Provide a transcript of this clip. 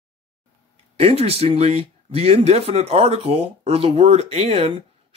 Interestingly, the indefinite article, or the word an,